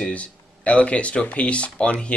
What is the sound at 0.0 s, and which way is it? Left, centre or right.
Speech, centre.